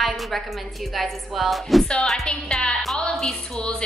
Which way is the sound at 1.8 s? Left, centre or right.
Centre.